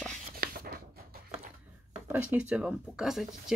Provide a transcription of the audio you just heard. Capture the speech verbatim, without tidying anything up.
Właśnie chcę Wam pokazać, gdzie.